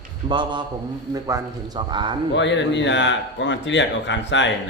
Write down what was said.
บ่ ผมนึกว่าเห็นสองอัน บ่ เฮ็ดอันนี้นะ ของอันที่แรกเอาข้างซ้ายน